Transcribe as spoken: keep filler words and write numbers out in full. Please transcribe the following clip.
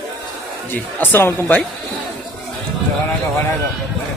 জি, আসসালামু আলাইকুম ভাই।